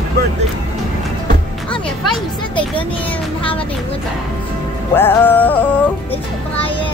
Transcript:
Birthday. Mommy, I thought you said they didn't even have any liquor. Well, They should buy it.